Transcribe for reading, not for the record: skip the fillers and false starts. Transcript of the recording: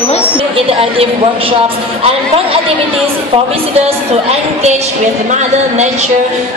Interactive workshops and fun activities for visitors to engage with Mother Nature.